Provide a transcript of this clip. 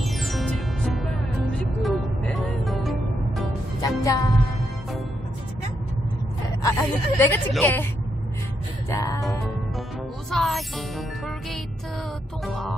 97, 98, 99. 네. 짝짝. 같이 찍까? 아니, 내가 찍게. 짠. 무사히 톨게이트 통과.